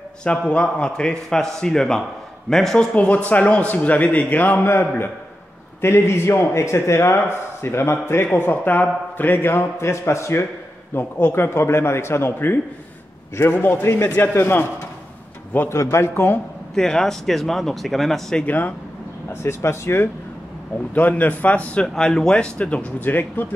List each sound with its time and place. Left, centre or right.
0.5 s a man's voice: centre
2.9 s a man's voice: left
8.4 s a man's voice: left
15.7 s a man's voice: left
16.7 s speech: centre
19.2 s a man's voice: left
20.9 s speech: left
21.8 s speech: centre; by 23.4 s left